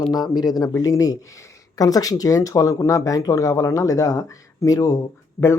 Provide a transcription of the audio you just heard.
మీరు ఏదైనా బిల్డింగ్ని construction చేయించుకోవాలనుకున్నా, bank loan కావాలన్నా, లేదా మీరు బిల్డర్.